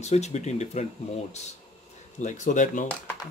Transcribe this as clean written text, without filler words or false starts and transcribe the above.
Switch between different modes, like so that now.